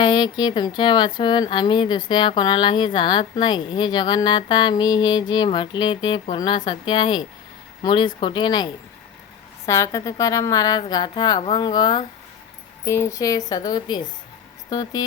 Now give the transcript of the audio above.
आहे की तुमच्या वाचून आम्ही दुसऱ्या कोणालाही जाणत नाही. हे जगन्नाथा, मी हे जे म्हटले ते पूर्ण सत्य आहे, मुळीच खोटे नाही. सार्थ तुकाराम महाराज गाथा अभंग 337. स्तुती.